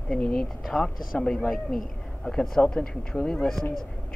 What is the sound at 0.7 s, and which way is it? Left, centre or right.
Speech, centre.